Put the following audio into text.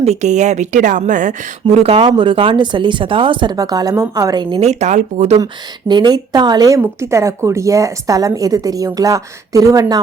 நம்பிக்கையை விட்டுடாம முருகா முருகான்னு சொல்லி சதா சர்வகாலமும் அவரை நினைத்தால் போதும். நினைத்தாலே முக்தி தரக்கூடிய ஸ்தலம் எது தெரியுங்களா?